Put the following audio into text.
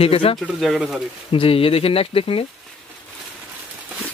ठीक है sir. Jacket सारी। जी ये देखिए नेक्स्ट देखेंगे।